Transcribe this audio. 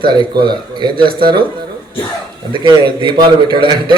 ఎక్కువగా. ఏం చేస్తారు? అందుకే దీపాలు పెట్టడం అంటే.